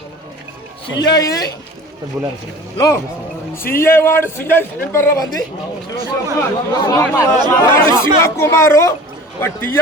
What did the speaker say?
CI లో CI వాడు CI ఏం పేరు మంది వాడు శివకుమారు. వాడు.